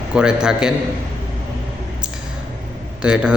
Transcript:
করে থাকেন। তো এটা।